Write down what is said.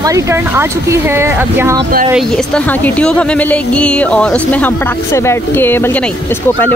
हमारी टर्न आ चुकी है। अब यहाँ पर ये इस तरह की ट्यूब हमें मिलेगी और उसमें हम पटाख से बैठ के, बल्कि नहीं, इसको पहले।